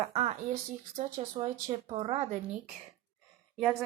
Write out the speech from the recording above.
A jeśli chcecie, słuchajcie, poradnik, jak